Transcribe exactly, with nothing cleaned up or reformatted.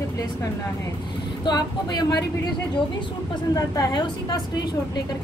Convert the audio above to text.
Place करना है। तो आपको भाई हमारी वीडियो से जो भी सूट पसंद आता है उसी का स्क्रीनशॉट लेकर।